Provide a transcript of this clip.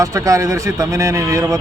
రాష్ట్ర కార్యదర్శి తమ్మినేని.